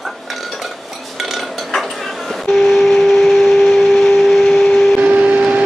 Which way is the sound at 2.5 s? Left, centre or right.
Centre.